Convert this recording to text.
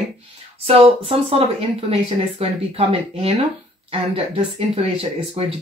So some sort of information is going to be coming in, and this information is going to